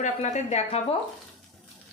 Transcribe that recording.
আপনাদের দেখাবো।